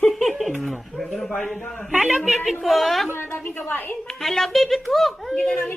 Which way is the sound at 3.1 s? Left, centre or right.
Left.